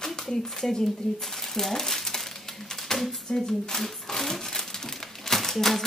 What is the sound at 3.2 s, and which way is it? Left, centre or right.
Crumpling, centre.